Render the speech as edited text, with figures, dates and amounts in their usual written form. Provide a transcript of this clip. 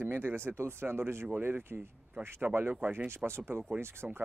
Agradecer a todos os treinadores de goleiro que eu acho que trabalhou com a gente, passou pelo Corinthians, que são caras.